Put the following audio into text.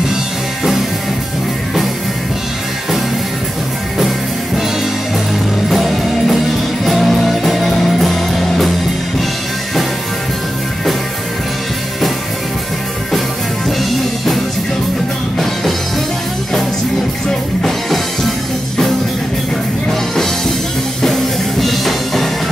Got a sexy little girl, she's all in my mind. When I met her, she looked so fine. She got the girl that I never had. She got the girl that I